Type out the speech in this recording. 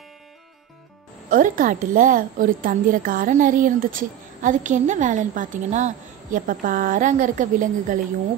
ஒரு காட்டில் ஒரு தந்திரக்கார நரி இருந்துச்சு. அதுக்கு என்ன வேலைன்னு பார்த்தீங்கன்னா, எப்போ பாரு அங்கே இருக்க விலங்குகளையும்